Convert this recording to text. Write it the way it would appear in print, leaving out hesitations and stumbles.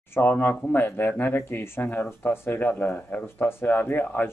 Շարունակվում է «Լեռները կհիշեն» հեռուստասերիալը։ Հեռուստասերիալի։